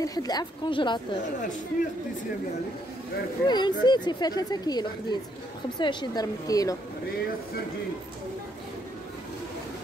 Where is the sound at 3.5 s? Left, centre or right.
Centre.